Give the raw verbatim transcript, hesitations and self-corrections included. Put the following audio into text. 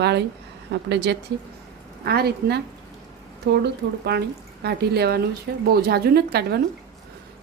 વાળી આપણે, જેથી આ રીતના થોડું થોડું પાણી કાઢી લેવાનું છે. બહુ ઝાઝું નથી કાઢવાનું.